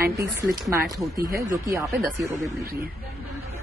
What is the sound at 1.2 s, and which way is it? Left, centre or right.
Speech, centre.